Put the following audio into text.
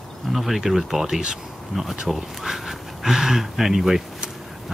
I'm not very good with bodies, not at all. Anyway,